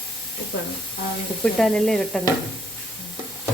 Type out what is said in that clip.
ഉപ്പിടണം. ഉപ്പിട്ടാലല്ലേ പെട്ടെന്ന്.